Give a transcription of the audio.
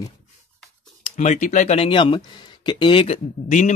Multiply करेंगे हम कि एक दिन।